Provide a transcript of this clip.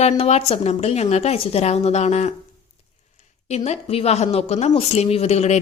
കാണുന്ന വാട്സപ്പ് നമ്പറിൽ ഞങ്ങൾക്ക് അയച്ചു തരാവുന്നതാണ്. ഇന്ന് വിവാഹം നോക്കുന്ന മുസ്ലിം യുവതികളുടെ.